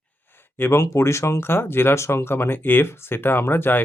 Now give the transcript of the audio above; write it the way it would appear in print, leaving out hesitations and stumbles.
এবং পরিসংখ্যা জেলার সংখ্যা মানে এফ, সেটা আমরা যা।